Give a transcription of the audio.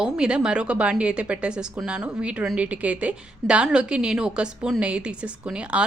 మీద మరొక బాండి అయితే పెట్టేసేసుకున్నాను. వీటి రెండింటికి అయితే దానిలోకి నేను ఒక స్పూన్ నెయ్యి తీసేసుకుని.